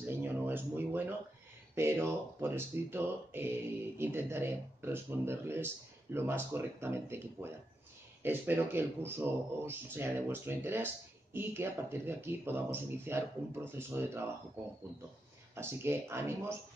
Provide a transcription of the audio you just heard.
Brasileño no es muy bueno, pero por escrito intentaré responderles lo más correctamente que pueda. Espero que el curso os sea de vuestro interés y que a partir de aquí podamos iniciar un proceso de trabajo conjunto. Así que ánimos.